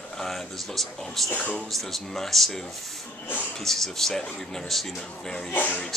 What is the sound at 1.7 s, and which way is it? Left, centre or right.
A man's voice, centre.